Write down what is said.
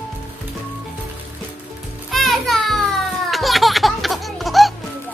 ¡Eso!